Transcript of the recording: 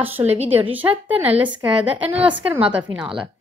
Lascio le video ricette nelle schede e nella schermata finale.